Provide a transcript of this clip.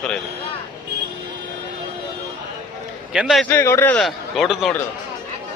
ಇದು ಕೆಂದ ಎಷ್ಟು ಗೌಡ್ರಿ? ಅದ ಗೌಡ್ರದ್ ನೋಡ್ರಿ ಅದು.